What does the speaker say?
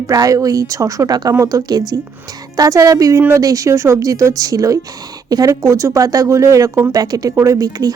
প্রায় ওই 600 টাকা মতো কেজি। তাছাড়া বিভিন্ন দেশীয় সবজি তো ছিলই। এখানে কচু পাতাগুলো এরকম প্যাকেটে করে বিক্রি।